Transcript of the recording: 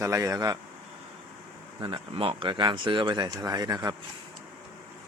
สไลด์แล้วก็ นั่นนะเหมาะกับการซื้อไปใส่สไลด์นะครับ